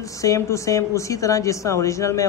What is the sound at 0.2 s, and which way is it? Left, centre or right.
Speech, centre.